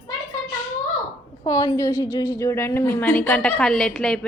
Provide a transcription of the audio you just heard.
Phone చూసి చూసి చూడండి మీ మణికంఠ కళ్ళు ఎట్లయిపోయి.